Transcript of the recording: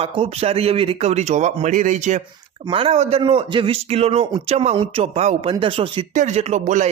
ખૂબ સારી એવી રિકવરી જોવા મળી રહી છે. માણાવદરનો જે 20 કિલોનો ઊંચામાં ઊંચો ભાવ 1570 જેટલો બોલાય.